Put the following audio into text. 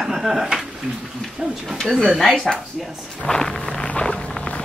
Tell the truth. This is a nice house. Yes.